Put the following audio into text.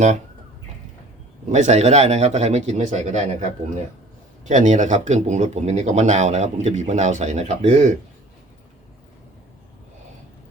เนาะ ไม่ใส่ก็ได้นะครับ ถ้าใครไม่กินไม่ใส่ก็ได้นะครับ ผมเนี่ย แค่นี้นะครับเครื่องปรุงรสผมนี่ก็มะนาวนะครับ ผมจะบีบมะนาวใส่นะครับเด้อ